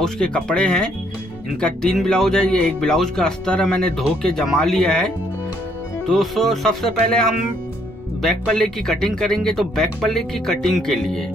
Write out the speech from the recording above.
Blouse के कपड़े हैं, इनका 3 ब्लाउज है। ये एक ब्लाउज का अस्तर है, मैंने धो के जमा लिया है। तो दोस्तों सबसे पहले हम बैक पल्ले की कटिंग करेंगे। तो बैक पल्ले की कटिंग के लिए